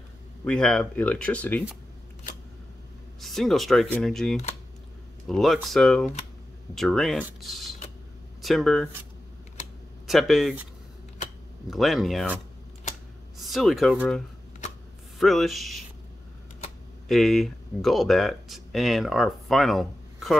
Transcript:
We have Electricity, Single Strike Energy, Luxo, Durant, Timber, Tepig, Glameow, Silicobra, Frillish, a Golbat, and our final card.